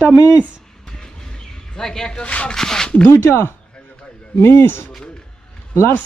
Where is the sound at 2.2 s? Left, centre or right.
Left.